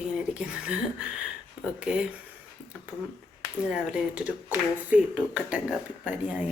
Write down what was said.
ഇങ്ങനെ ഇരിക്കുന്നത്. ഓക്കെ, അപ്പം രാവിലെ ഒരു കോഫി ഇട്ടു, കട്ടൻ കാപ്പി. പനിയായി.